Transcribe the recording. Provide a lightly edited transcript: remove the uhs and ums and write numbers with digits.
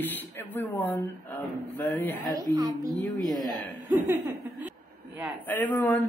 Wish everyone a very happy New Year. Yes. Hi everyone.